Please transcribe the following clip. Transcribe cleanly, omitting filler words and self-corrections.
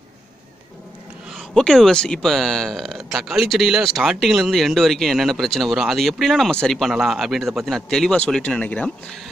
Okay viewers, இப்போ தக்காளி செடியில் ஸ்டார்டிங்லேருந்து எண்டு வரைக்கும் என்னென்ன பிரச்சனை வரும், அது எப்படிலாம் நம்ம சரி பண்ணலாம் அப்படின்றத பற்றி நான் தெளிவாக சொல்லிட்டு நினைக்கிறேன்.